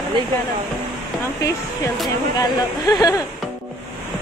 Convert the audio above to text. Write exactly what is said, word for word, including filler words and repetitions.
Ang face shield niya galo.